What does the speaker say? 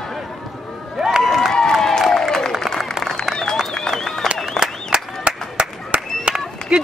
Good.